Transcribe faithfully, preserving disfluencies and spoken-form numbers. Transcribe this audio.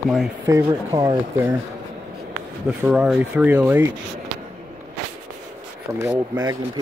My favorite car up there, the Ferrari three oh eight from the old Magnum.